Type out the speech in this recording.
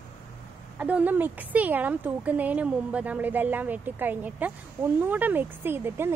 അതൊന്ന് മിക്സ് ചെയ്യണം. തൂക്കുന്നതിന് മുമ്പ് നമ്മളിതെല്ലാം വെട്ടിക്കഴിഞ്ഞിട്ട് ഒന്നുകൂടെ മിക്സ് ചെയ്തിട്ട്.